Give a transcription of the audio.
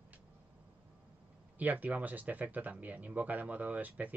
Y activamos este efecto también. Invoca de modo especial.